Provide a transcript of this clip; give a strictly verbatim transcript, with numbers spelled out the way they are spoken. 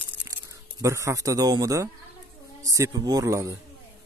Bir hafta davomida sepib boriladi.